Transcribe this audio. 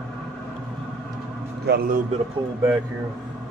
Got a little bit of pull back here.